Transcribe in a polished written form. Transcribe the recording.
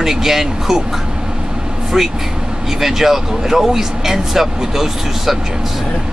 Again kook, freak, evangelical. It always ends up with those two subjects.